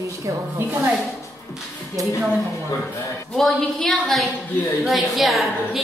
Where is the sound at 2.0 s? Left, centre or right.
Right.